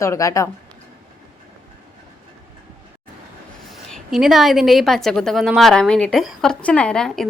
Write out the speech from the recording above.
കൊടുക്കാം കേട്ടോ. ഇനി ഇതാ ഇതിന്റെ ഈ പച്ചക്കുത്തൊക്കെ ഒന്ന് മാറാൻ വേണ്ടിയിട്ട് കുറച്ച് നേരം ഇത്.